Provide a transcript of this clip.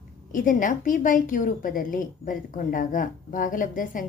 ಇದನ್ನು P by Q ರೂಪದಲ್ಲಿ ಬರೆದುಕೊಂಡಾಗ ಭಾಗಲಬ್ಧ ಸಂಖ್ಯೆ.